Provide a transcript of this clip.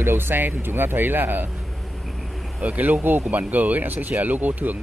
Đầu xe thì chúng ta thấy là ở cái logo của bản G ấy nó sẽ chỉ là logo thường.